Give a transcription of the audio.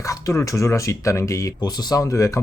각도를 조절할 수 있다는 게 이 보스 사운드웨어.